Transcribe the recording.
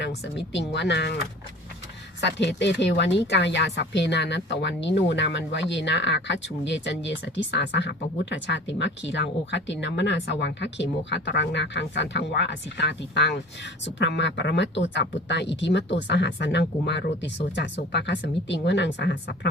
Samitiṃ vanaṃ. Saṭṭhete devanikāyā sabbe nānattavaṇṇino, nāmanvayena āgañchuṃ ye caññe sadisā saha. Pavutthajātimakhilaṃ oghatiṇṇamanāsavaṃ, dakkhemoghataraṃ nāgaṃ candaṃva asitātitaṃ. Subrahmā paramatto ca puttā iddhimato saha, sanaṅkumāro tisso ca sopāga samitiṃ vanaṃ.